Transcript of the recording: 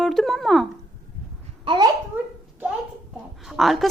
Gördüm ama. Evet, bu gerçekten. Arka.